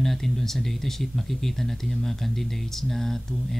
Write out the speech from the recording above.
Natin dun sa datasheet, makikita natin yung mga candidates na 2